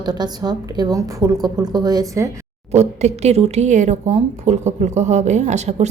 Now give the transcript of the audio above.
কতটা সফট এবং ফুলকো ফুলকো হয়েছে। প্রত্যেকটি রুটি এরকম ফুলকো ফুলকো হবে আশা করছি।